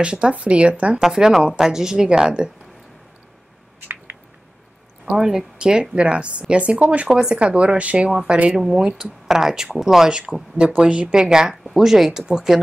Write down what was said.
Prancha tá fria, tá? Tá fria não, tá desligada. Olha que graça. E assim como a escova secadora, eu achei um aparelho muito prático. Lógico, depois de pegar o jeito, porque